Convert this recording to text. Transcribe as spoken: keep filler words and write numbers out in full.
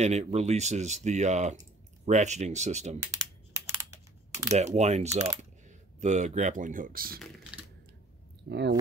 And it releases the uh, ratcheting system that winds up the grappling hooks. All